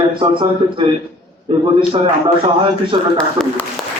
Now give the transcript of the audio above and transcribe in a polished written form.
চর্চার ক্ষেত্রে এই প্রতিষ্ঠানে আমরা সহায়ক হিসেবে কাজ করি।